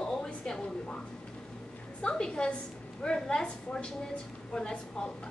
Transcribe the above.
Always get what we want. It's not because we're less fortunate or less qualified.